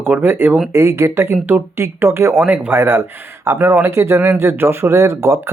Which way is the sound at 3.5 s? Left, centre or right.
Right.